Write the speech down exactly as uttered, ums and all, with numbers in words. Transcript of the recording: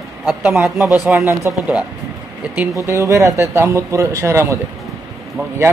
आत्ता महात्मा बसवण्णांचा पुतळा, हे तीन पुतळे उभे राहत आहेत अहमदपूर शहरामध्ये. मग या.